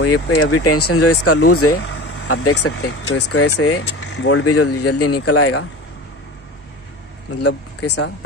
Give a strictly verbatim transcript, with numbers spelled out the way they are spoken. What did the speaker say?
तो ये पे अभी टेंशन जो इसका लूज़ है आप देख सकते हैं, तो इसको ऐसे बोल्ट भी जो जल्दी निकल आएगा, मतलब कैसा।